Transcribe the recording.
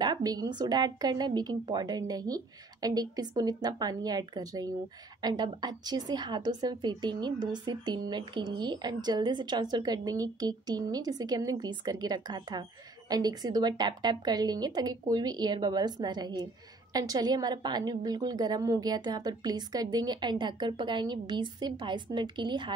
Baking soda add करना है, baking powder नहीं। एंड 1 टीस्पून इतना पानी ऐड कर रही हूँ। एंड अब अच्छे से हाथों से हम फेंटेंगे 2 से 3 मिनट के लिए। एंड जल्दी से ट्रांसफ़र कर देंगे केक टीन में, जिसे कि हमने ग्रीस करके रखा था। एंड 1 से 2 बार टैप टैप कर लेंगे ताकि कोई भी एयर बबल्स ना रहे। एंड चलिए हमारा पानी बिल्कुल गर्म हो गया, तो यहाँ पर प्लेस कर देंगे एंड ढककर पकाएंगे 20 से 22 मिनट के लिए।